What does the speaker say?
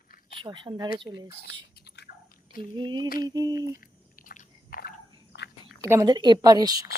শ্মশান ধারে চলে এসেছি। এটা আমাদের এপারের শ্মশান।